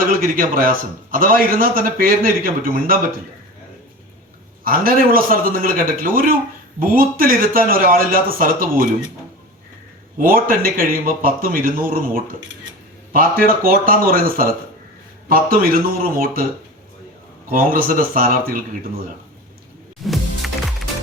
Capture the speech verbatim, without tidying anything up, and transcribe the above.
ആളുകൾക്ക് ഇരിക്കാൻ പ്രയാസമുണ്ട്. അഥവാ ഇരുന്നാൽ തന്നെ പേരിനെ ഇരിക്കാൻ പറ്റും, മിണ്ടാൻ പറ്റില്ല. അങ്ങനെയുള്ള സ്ഥലത്ത് നിങ്ങൾ കണ്ടിട്ടില്ല, ഒരു ബൂത്തിലിരുത്താൻ ഒരാളില്ലാത്ത സ്ഥലത്ത് പോലും വോട്ട് എണ്ണി കഴിയുമ്പോൾ പത്തും ഇരുന്നൂറും വോട്ട്, പാർട്ടിയുടെ കോട്ട എന്ന് പറയുന്ന സ്ഥലത്ത് പത്തും ഇരുന്നൂറും വോട്ട് കോൺഗ്രസിന്റെ സ്ഥാനാർത്ഥികൾക്ക് കിട്ടുന്നത് കാണാം.